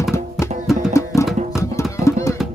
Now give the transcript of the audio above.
(no speech)